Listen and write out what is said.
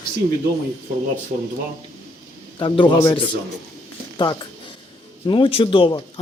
Всім відомий Formlabs Form 2. Так, друга версія. Класика жанру. Так. Ну, чудово.